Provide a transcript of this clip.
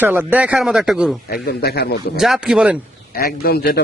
ইনশাআল্লাহ দেখার মতো একটা গরু। একদম দেখার মতো। জাত কি বলেন? একদম যেটা।